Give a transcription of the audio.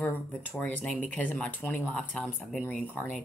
Victoria's name because of my 20 lifetimes I've been reincarnated.